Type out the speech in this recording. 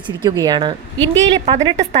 ിരിക്കുകയാണ്. ഇന്ത്യയിലെ 18.